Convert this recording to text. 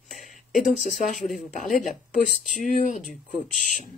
Et donc ce soir, je voulais vous parler de la posture du coach.